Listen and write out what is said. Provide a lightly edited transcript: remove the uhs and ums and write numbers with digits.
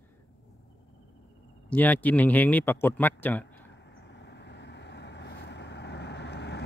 เหยื่อกินแห้งๆ นี่ปลากดมักจังอะ